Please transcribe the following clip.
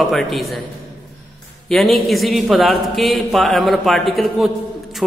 Properties है, यानी किसी भी पदार्थ के मतलब पार्टिकल को।